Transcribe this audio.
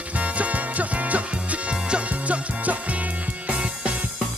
Cha, cha, cha, cha, cha, cha.